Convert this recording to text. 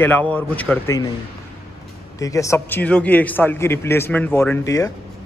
अलावा और कुछ करते ही नहीं है, ठीक है। सब चीज़ों की 1 साल की रिप्लेसमेंट वारंटी है।